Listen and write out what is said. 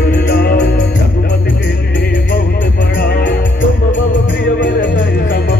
रघुपति कीन्ही बहुत बड़ाई, तुम मम प्रिय भरतहि सम।